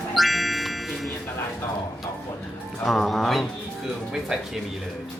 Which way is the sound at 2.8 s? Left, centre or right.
Centre.